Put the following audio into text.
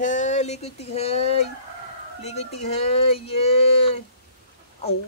ហើយលេងគុយទឹកហើយលេងគុយទឹកហើយយេអូ។